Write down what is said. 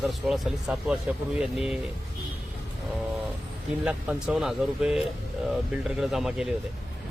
2016 साली 7 वर्षापूर्वी यांनी 3,55,000 रुपये बिल्डरकडे जमा केले होते.